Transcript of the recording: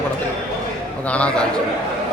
പടത്തിൽ കാണാൻ സാധിച്ചത്.